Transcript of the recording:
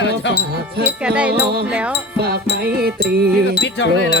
ปิดก็ได้ลบแล้ว ฝากไมตรี ปิดช่องเลยเหรอ